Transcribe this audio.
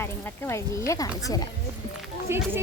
കാര്യങ്ങളൊക്കെ വഴിയെ കാണിച്ചു തരാം.